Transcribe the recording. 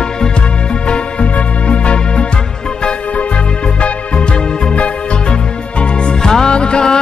سبحانك.